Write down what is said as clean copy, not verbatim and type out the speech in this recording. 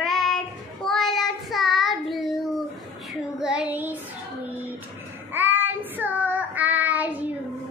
Red, violets are blue, sugar is sweet, and so are you.